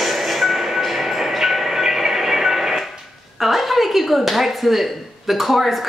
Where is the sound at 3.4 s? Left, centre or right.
Centre.